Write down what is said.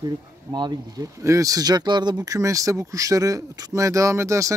Kuyruk mavi gidecek. Evet, sıcaklarda bu kümeste bu kuşları tutmaya devam edersen.